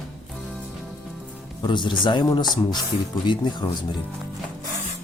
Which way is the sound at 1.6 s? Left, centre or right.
Left.